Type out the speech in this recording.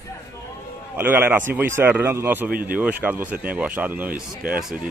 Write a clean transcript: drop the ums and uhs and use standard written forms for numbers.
Valeu, galera, assim vou encerrando o nosso vídeo de hoje. Caso você tenha gostado, não esquece de